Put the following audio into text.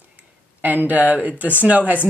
And the snow has